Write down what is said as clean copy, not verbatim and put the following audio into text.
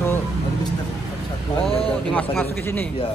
Bisnis satu. Oh, dimasuk-masuk ke sini. Ya.